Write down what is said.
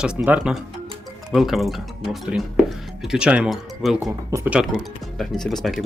Стандартна вилка-вилка двох сторін. Підключаємо вилку. Ну, спочатку в техніці безпеки.